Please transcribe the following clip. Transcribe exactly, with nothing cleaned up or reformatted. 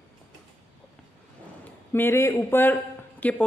मेरे ऊपर के।